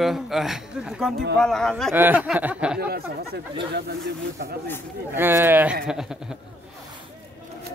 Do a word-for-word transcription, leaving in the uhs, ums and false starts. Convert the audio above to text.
Dukan di bhal laga ase.